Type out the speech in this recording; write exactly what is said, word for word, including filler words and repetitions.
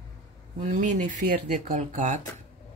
Un mini fier de călcat.